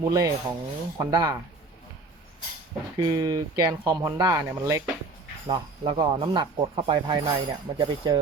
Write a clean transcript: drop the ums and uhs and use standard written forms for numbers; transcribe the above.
มูเล่ของ Honda คือแกนคอม Honda เนี่ยมันเล็ก เนาะแล้วก็น้ำหนักกดเข้าไปภายในเนี่ยมันจะไปเจอ